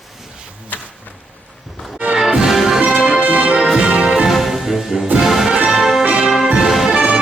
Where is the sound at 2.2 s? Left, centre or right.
Centre.